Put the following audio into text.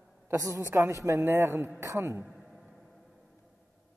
Dass es uns gar nicht mehr nähren kann.